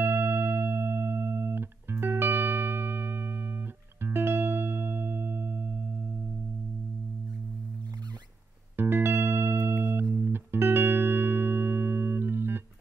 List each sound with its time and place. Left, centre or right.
0.0 s music: right
8.7 s music: right